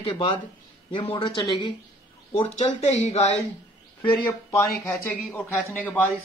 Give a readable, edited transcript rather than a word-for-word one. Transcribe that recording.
के बाद ये मोटर चलेगी और चलते ही गाइस फिर ये पानी खींचेगी और खींचने के बाद।